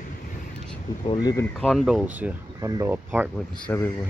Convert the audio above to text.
So people live in condos here, condo apartments everywhere.